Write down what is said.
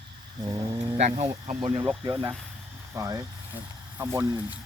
โอ้ แต่ข้างบนยังรกเยอะนะสอยข้างบน